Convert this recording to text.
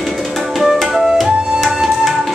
(no speech)